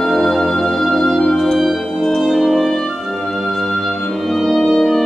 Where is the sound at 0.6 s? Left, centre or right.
Left.